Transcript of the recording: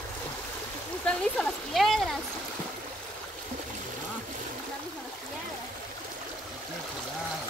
Están listas las piedras. Están listas las piedras. Cuidado.